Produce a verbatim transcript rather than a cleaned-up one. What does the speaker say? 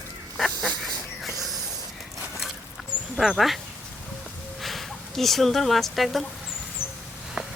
বাবা, কি সুন্দর মাছটা একদম।